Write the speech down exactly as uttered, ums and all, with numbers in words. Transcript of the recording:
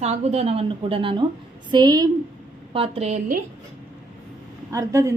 ಸಾಬುದಾನವನ್ನು ಕೂಡ ನಾನು ಸೇಮ್ ಪಾತ್ರೆಯಲ್ಲಿ ಅರ್ಧದಿಂದ.